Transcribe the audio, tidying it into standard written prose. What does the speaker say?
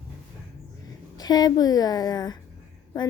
แค่เบื่อน่ะ มัน